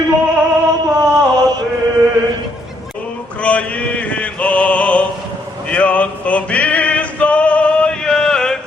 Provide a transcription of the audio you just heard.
Мати, Україно, як тобі здається.